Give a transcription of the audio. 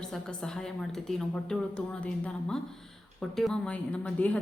ಸಹಾಯ ಮಾಡ್ತೈತಿ. ನಾವು ಹೊಟ್ಟೆ ಒಳಗೆ ತೊಗೊಳೋದ್ರಿಂದ ನಮ್ಮ ಹೊಟ್ಟೆ, ಮೈ, ನಮ್ಮ ದೇಹದ.